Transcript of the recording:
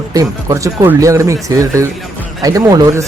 മുട്ടയും കുറച്ച് കൊള്ളി അങ്ങോട്ട് മിക്സ് ചെയ്തിട്ട് അതിന്റെ മുകളിൽ കുറച്ച്.